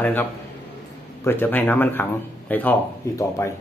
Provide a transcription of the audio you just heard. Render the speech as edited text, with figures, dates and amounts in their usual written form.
เลยครับ เพื่อจะไม่ให้น้ำมันขังในท่อที่ต่อไป